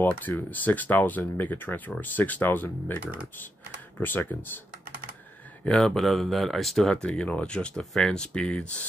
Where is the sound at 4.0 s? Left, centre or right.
Left.